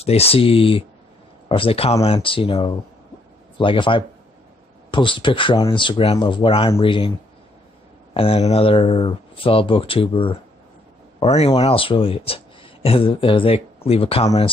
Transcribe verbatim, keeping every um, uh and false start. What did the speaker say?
They see, or if they comment, you know, like if I post a picture on Instagram of what I'm reading, and then another fellow booktuber, or anyone else really, if they leave a comment.